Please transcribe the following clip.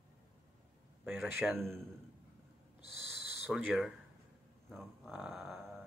By Russian soldier, no?